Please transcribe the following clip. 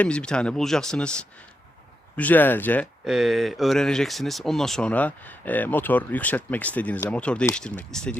Temiz bir tane bulacaksınız. Güzelce öğreneceksiniz. Ondan sonra motor yükseltmek istediğinizde, motor değiştirmek istediğinizde.